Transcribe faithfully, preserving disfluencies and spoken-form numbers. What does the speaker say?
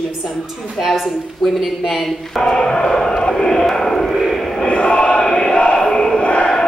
Of some two thousand women and men.